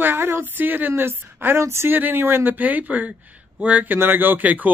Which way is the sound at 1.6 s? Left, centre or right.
Right.